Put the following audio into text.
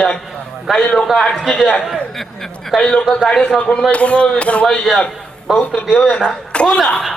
काही लोक अटकी गया, काही लोक गाडीस गुणवाई गुणवाई वाई गया. भाऊ, तू देव आहे ना? हो ना.